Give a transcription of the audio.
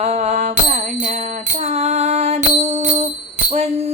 ರಾವಣ ತಾನು.